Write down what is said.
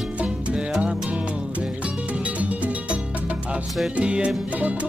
De amores. Hace tiempo.